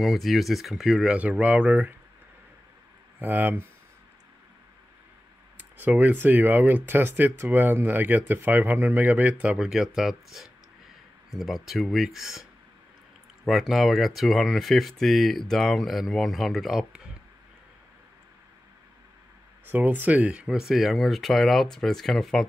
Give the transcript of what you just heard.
I'm going to use this computer as a router. So we'll see. I will test it when I get the 500 megabit. I will get that in about 2 weeks. Right now I got 250 down and 100 up. So we'll see. We'll see. I'm going to try it out, but it's kind of fun.